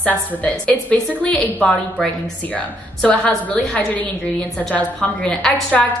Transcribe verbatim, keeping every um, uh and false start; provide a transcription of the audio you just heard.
Obsessed with this. It's basically a body brightening serum. So it has really hydrating ingredients such as pomegranate extract,